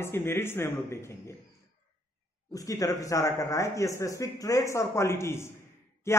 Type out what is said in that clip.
इसकी मेरिट्स में हम लोग देखेंगे, उसकी तरफ इशारा कर रहा है कि स्पेसिफिक ट्रेट्स और क्वालिटीज के।